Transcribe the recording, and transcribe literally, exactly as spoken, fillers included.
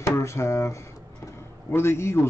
First half, or the Eagles.